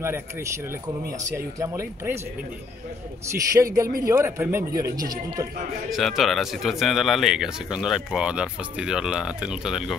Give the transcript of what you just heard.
A crescere l'economia se aiutiamo le imprese, quindi si scelga il migliore, per me il migliore è Gigi, tutto lì. Senatore, la situazione della Lega secondo lei può dar fastidio alla tenuta del governo?